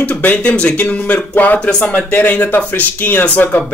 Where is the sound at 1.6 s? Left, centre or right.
Centre.